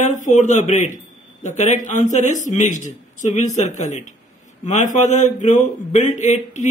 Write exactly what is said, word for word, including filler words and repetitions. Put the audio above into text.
For the bread. The correct answer is mixed. So we'll circle it. My father grew built a tree.